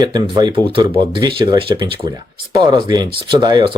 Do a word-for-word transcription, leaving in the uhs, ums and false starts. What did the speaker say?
Świetnym dwa i pół turbo dwieście dwadzieścia pięć kunia. Sporo zdjęć, sprzedaję.